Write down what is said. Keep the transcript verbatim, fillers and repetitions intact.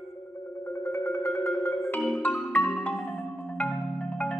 (no speech)